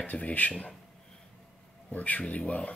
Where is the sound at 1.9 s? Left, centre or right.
Left.